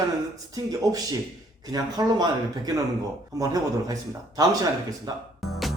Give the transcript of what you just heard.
스팀기 없이 그냥 칼로만 이렇게 벗겨놓는 거 한번 해보도록 하겠습니다. 다음 시간에 뵙겠습니다.